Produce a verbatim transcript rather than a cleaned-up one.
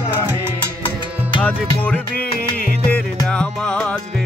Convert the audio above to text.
আজ পড়বি ঈদের নামাজ রে।